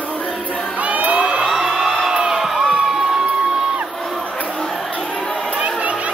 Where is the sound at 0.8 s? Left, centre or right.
Right.